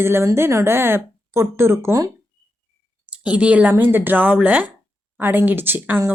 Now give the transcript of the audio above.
இதில் வந்து என்னோடய பொட்டு இருக்கும். இது எல்லாமே இந்த ட்ராவில் அடங்கிடுச்சு. அங்கே.